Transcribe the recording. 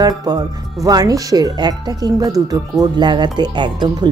পর ভার্নিশের একটা কিংবা দুটো কোট লাগাতে একদম ভুলবেন।